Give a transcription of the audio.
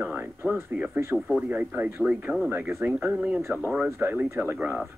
Plus the official 48-page League colour magazine only in tomorrow's Daily Telegraph.